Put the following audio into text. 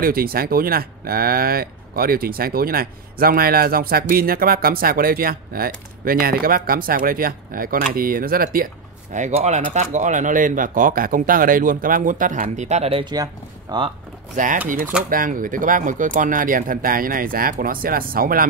Điều chỉnh sáng tối như này. Đấy, có điều chỉnh sáng tối như này. Dòng này là dòng sạc pin nhá, các bác cắm sạc vào đây cho em. Đấy, về nhà thì các bác cắm sạc vào đây cho em. Đấy, con này thì nó rất là tiện. Đấy, gõ là nó tắt, gõ là nó lên và có cả công tắc ở đây luôn. Các bác muốn tắt hẳn thì tắt ở đây cho em. Đó. Giá thì bên shop đang gửi tới các bác một cái con đèn thần tài như này, giá của nó sẽ là 65.